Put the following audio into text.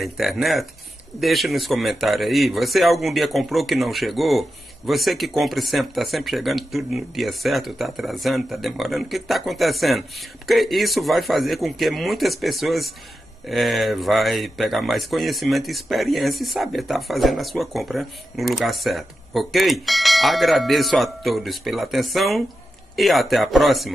Internet? Deixa nos comentários aí. Você algum dia comprou que não chegou? Você que compra sempre, está sempre chegando tudo no dia certo, está atrasando, está demorando. O que está acontecendo? Porque isso vai fazer com que muitas pessoas vai pegar mais conhecimento e experiência e saber estar fazendo a sua compra no lugar certo, ok? Agradeço a todos pela atenção e até a próxima.